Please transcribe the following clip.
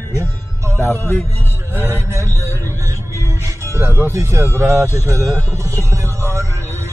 Niye? Dertli. Birazdan su içeceğiz bura çeşmede.